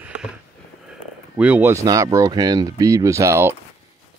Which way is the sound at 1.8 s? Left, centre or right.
Right.